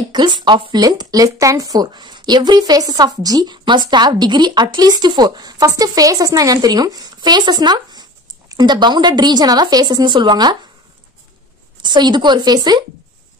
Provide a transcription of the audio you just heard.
Cycles of length less than 4. Every faces of G must have degree at least 4. First facesனா என்னன்னு தெரியும். Facesனா இந்த bounded region தான் facesனு சொல்லுவாங்க. So இதுக்கு ஒரு ஃபேஸ்.